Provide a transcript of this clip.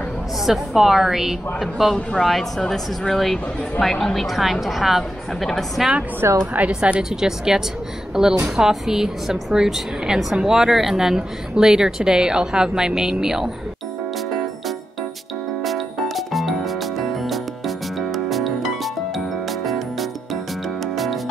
Safari, the boat ride, so this is really my only time to have a bit of a snack. So I decided to just get a little coffee, some fruit, and some water, and then later today I'll have my main meal.